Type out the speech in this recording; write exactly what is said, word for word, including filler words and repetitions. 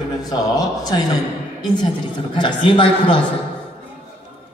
면서 저희는 인사드리도록 하겠습니다. 자, 이 마이크로 하세요.